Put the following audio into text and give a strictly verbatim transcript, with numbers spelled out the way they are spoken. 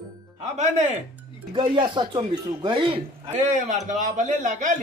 हाँ बने। गैया सचो मिसू गई। अरे मर्दवा भले लगल।